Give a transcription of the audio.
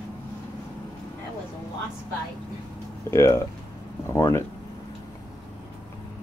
That was a wasp bite. Yeah, a hornet.